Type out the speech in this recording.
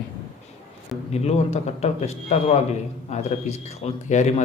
ನಿಲ್ಲುವಂಥ cutoff ಎಷ್ಟಾದರೂ ಆಗಲಿ, ಆದರೆ ಫಿಸಿಕಲ್ ತಯಾರಿ.